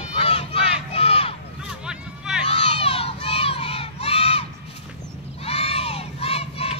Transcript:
Watch this way. Stuart, watch this way.